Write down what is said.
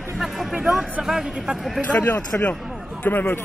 Pas trop pédante, ça va, j'étais pas trop pédante. Très bien, très bien. Comme à votre.